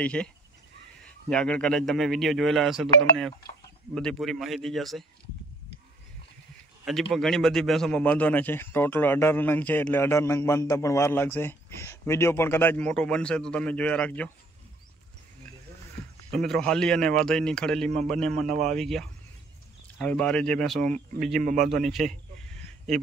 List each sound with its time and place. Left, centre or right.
0.0 s a man's voice: centre
1.3 s a man's voice: centre
3.9 s a man's voice: centre
6.8 s a man's voice: centre
16.3 s a man's voice: centre
21.4 s speech: right
21.6 s a sound: centre